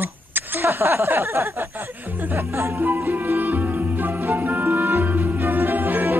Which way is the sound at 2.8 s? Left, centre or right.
Right.